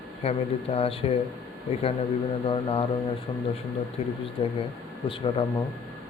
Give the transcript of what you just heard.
ফ্যামিলিতে আসে এখানে বিভিন্ন ধরনের আড়ঙের সুন্দর সুন্দর থ্রি পিস দেখে। বুশরার আম্মু।